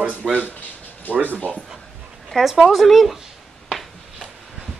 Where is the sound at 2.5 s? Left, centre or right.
Centre.